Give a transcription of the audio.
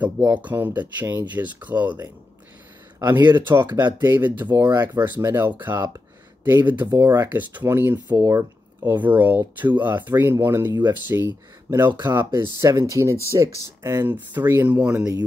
To walk home to change his clothing. I'm here to talk about David Dvorak versus Manel Kape. David Dvorak is 20-4 overall, 3-1 in the UFC. Manel Kape is 17-6 and 3-1 in the